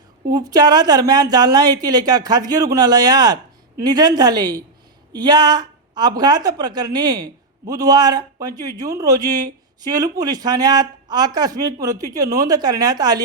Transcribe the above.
उपचारादरम्यान जालना येथील एका खाजगी रुग्णालयात निधन झाले. या अपघात प्रकरणी बुधवार 25 जून रोजी सेलू पोलीस ठाण्यात आकस्मिक मृत्यूची नोंद करण्यात आली.